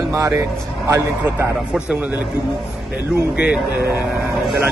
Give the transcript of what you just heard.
Mare all'entroterra, forse una delle più lunghe della